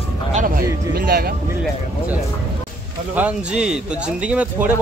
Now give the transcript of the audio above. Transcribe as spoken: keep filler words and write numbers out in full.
है ना भाई? मिल जाएगा, मिल जाएगा। हाँ जी, तो जिंदगी में थोड़े।